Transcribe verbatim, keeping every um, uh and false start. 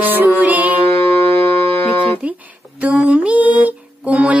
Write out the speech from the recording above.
সুরে। দেখিয়ে দিই। তুমি কোমল।